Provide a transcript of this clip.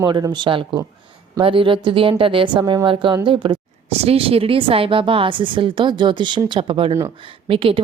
3 నిమిషాలకు. మరి ఈరోజు తిథి అంటే అదే సమయం వరకు ఉంది. ఇప్పుడు శ్రీ షిరిడి సాయిబాబా ఆశీస్సులతో జ్యోతిష్యం చెప్పబడును. మీకు.